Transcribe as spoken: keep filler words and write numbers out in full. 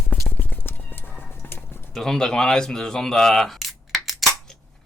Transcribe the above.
죄송합니다. 그만하겠습니다. 죄송합니다.